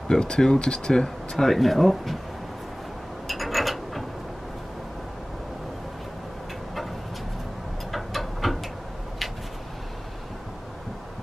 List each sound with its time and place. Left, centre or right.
0.1 s speech: centre
3.3 s mechanisms: centre
7.9 s a sound: centre